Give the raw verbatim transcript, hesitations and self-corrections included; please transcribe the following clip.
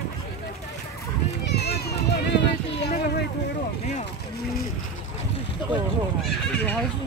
那个会那个会脱落，没有，嗯，够后来有还是。